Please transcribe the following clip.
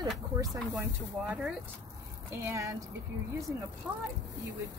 Of course, I'm going to water it. And if you're using a pot, you would